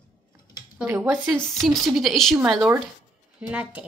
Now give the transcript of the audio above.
Okay, what seems to be the issue, my lord? Nothing.